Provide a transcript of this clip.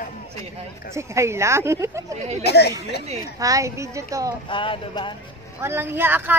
Say hi. Say hi lang. Say hi lang, video yun eh. Hi, video to. Ah, diba? Walang hiya.